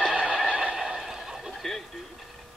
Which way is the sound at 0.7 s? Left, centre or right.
Centre.